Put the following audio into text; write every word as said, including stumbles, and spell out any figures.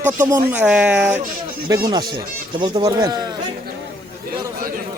কত মন আহ, বেগুন আসে এটা বলতে পারবেন?